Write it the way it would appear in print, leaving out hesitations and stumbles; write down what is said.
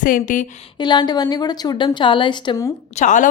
ఏంటి, ఇలాంటివన్నీ కూడా చూడడం చాలా ఇష్టము. చాలా.